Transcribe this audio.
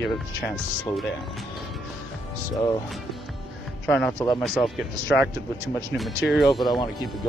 Give it a chance to slow down. So try not to let myself get distracted with too much new material, but I want to keep it